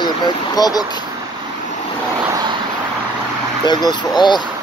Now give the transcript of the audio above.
The American public. That goes for all.